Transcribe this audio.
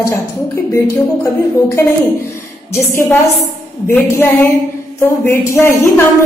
चाहती हूँ कि बेटियों को कभी रोके नहीं। जिसके पास बेटियां हैं तो वो बेटियां ही नाम।